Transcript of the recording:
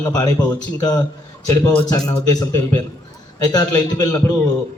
పాడైపోవచ్చు, ఇంకా చెడిపోవచ్చు అన్న ఉద్దేశంతో వెళ్ళిపోయాను. అయితే అట్లా ఇంటికి వెళ్ళినప్పుడు.